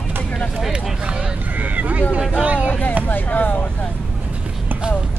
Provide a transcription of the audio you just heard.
You're not going? Oh, okay. I'm like, oh, okay. Oh, okay.